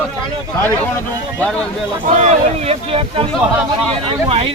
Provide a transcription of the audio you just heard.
સારી કોણ હતું? 12 2 લખો. ઓલું 141.